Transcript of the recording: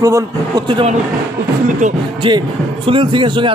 প্রবল প্রত্যেকটা মানুষ উৎফুল্লিত যে সুনীল সিংয়ের সঙ্গে।